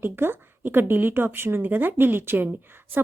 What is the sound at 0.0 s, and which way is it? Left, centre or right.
Speech, right.